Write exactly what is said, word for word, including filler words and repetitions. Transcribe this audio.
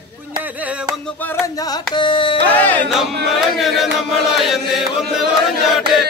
കുഞ്ഞലെ ഒന്ന് പറഞ്ഞാട്ടെ. നമ്മളെങ്ങനെ നമ്മളായെന്ന് ഒന്ന് പറഞ്ഞാട്ടെ.